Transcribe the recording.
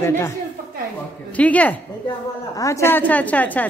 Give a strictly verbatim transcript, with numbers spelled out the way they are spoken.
बेटा, ठीक है। अच्छा अच्छा अच्छा अच्छा।